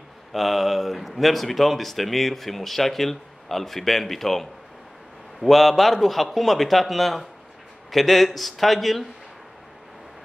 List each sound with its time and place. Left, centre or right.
0.3 s speech: centre